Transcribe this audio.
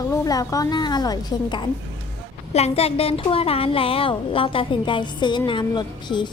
รูปแล้วก็น่าอร่อยเช่นกัน หลังจากเดินทั่วร้านแล้ว เราตัดสินใจซื้อน้ำรสพีช